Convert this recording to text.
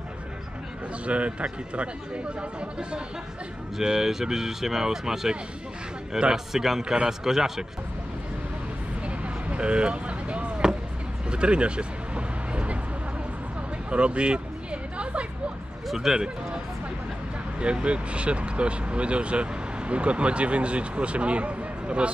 Że taki trak. Że żeby życie miało smaczek, raz cyganka, raz koziaszek. Weterynarz jest. Robi Surgery. Jakby przyszedł ktoś i powiedział, że mój kot ma 9 żyć, proszę mi.